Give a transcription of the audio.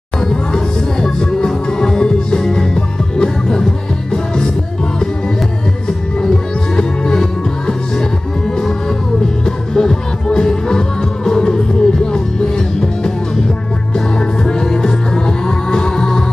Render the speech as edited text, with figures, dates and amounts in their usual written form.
My sex laws. Let the handcuffs slip off your wrist. I'll let you be my chaperone at the halfway home. I'm a full-grown man, but I'm not afraid to cry.